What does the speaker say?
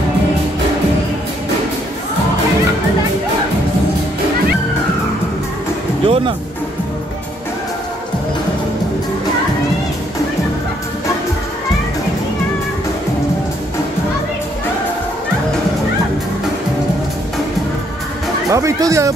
زور نال۔ بابا، ایتھوں دی آئیو۔